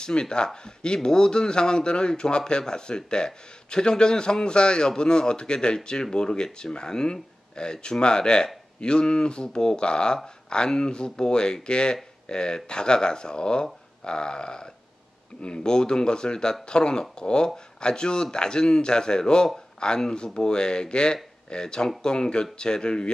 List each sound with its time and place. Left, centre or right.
0.0 s speech: left